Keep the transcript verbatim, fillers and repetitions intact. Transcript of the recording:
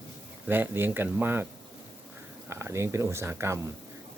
และเลี้ยงกันมาก เลี้ยงเป็นอุตสาหกรรม